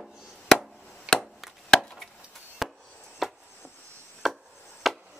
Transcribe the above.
(no speech)